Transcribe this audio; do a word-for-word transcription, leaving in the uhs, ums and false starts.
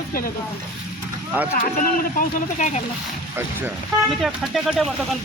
केलं तो. आज अचानक मध्ये पाऊस आला तर काय करणार? अच्छा. आम्ही त्या खड्डे खड्डे भरतो.